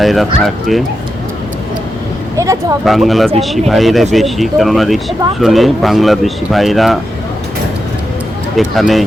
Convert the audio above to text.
ভাইরা থাকে, বাংলাদেশি ভাইরা বেশি, কেননা রিসেপশনে বাংলাদেশি ভাইরা এখানে।